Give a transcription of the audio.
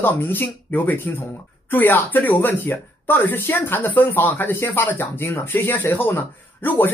到民心，刘备听从了。注意啊，这里有问题，到底是先谈的分房还是先发的奖金呢？谁先谁后呢？如果是